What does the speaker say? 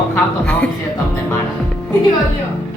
ખાવ તો ખાવ છે તમને મારા. લ્યો, લ્યો.